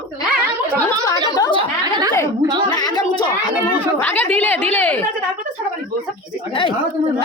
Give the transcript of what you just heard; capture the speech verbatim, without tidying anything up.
আগে দাও। আগে দিলে। না, আগে মুছো, আগে মুছো। আগে দিলে দিলে। এই।